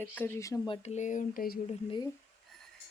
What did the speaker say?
ఎక్కడ చూసినా బట్టలే ఉంటాయి చూడండి.